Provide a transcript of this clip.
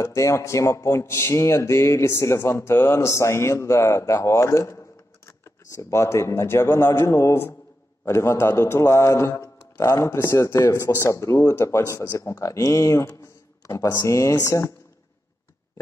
Tem aqui uma pontinha dele se levantando, saindo da roda. Você bota ele na diagonal de novo, vai levantar do outro lado, tá? Não precisa ter força bruta, pode fazer com carinho, com paciência.